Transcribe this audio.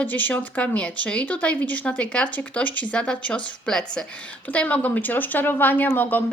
Dziesiątka mieczy. I tutaj widzisz na tej karcie, ktoś Ci zada cios w plecy. Tutaj mogą być rozczarowania, mogą